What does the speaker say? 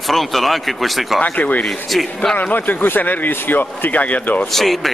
Affrontano anche queste cose. Anche quei rischi. Sì, però nel momento in cui sei nel rischio ti caghi addosso. Sì, beh.